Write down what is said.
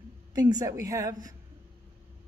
Things that we have.